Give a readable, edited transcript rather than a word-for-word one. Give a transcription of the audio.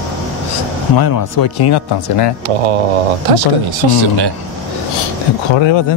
前のがすごい気になったんですよね。ああ、確かにそうっすよね。これは全